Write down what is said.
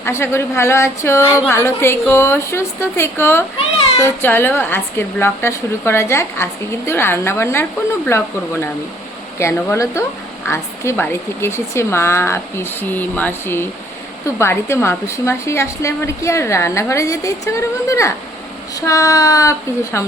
আশা করি ভালো আছো, ভালো থেকো, সুস্থ থেকো। তো চলো আজকের ব্লগটা শুরু করা যাক। আজকে কিন্তু রান্না বান্নার কোনো ব্লগ করব না আমি। কেন বলো তো? আজকে বাড়ি থেকে এসেছে মা, পিসি, মাসি। তো বাড়িতে মা, পিসি, মাসি আসলে আমার কি আর রান্নাঘরে যেতে ইচ্ছা করে বন্ধুরা? সব কিছু।